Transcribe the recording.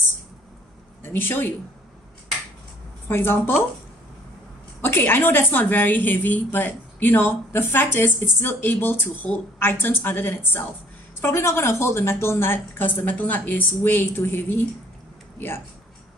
Let me show you. For example, okay, I know that's not very heavy, but you know, the fact is it's still able to hold items other than itself. It's probably not going to hold the metal nut because the metal nut is way too heavy. Yeah.